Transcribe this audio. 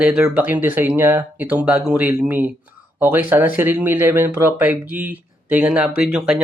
Leather back yung design niya, itong bagong Realme. Okay, sana si Realme 11 Pro 5G, dahil nga na-upgrade yung kanyang